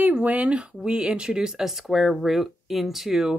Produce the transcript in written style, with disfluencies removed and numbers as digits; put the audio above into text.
When we introduce a square root into